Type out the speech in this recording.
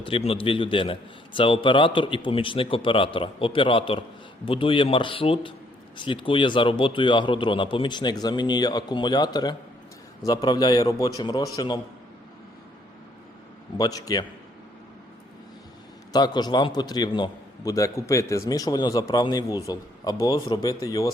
Потрібно дві людини. Це оператор і помічник оператора. Оператор будує маршрут, слідкує за роботою агродрона. Помічник замінює акумулятори, заправляє робочим розчином бачки. Також вам потрібно буде купити змішувально-заправний вузол або зробити його.